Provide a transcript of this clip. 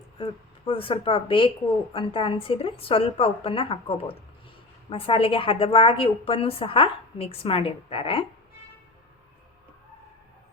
ಉಪ್ಪು ಸ್ವಲ್ಪ ಬೇಕು ಅಂತ ಅನಿಸಿದರೆ ಸ್ವಲ್ಪ ಉಪ್ಪನ್ನು ಹಾಕ್ಕೋಬೋದು. ಮಸಾಲೆಗೆ ಹದವಾಗಿ ಉಪ್ಪನ್ನು ಸಹ ಮಿಕ್ಸ್ ಮಾಡಿರ್ತಾರೆ.